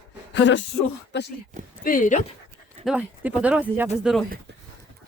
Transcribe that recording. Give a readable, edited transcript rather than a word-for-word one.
Хорошо, пошли. Вперед. Давай, ти по дорозі, я без дороги.